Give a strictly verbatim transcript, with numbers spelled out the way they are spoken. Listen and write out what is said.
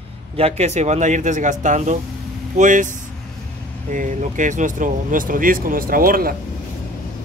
ya que se van a ir desgastando pues eh, lo que es nuestro, nuestro disco, nuestra borla.